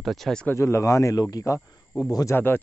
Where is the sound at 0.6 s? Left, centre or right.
Left.